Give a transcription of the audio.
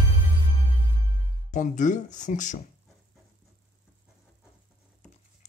Prendre deux fonctions.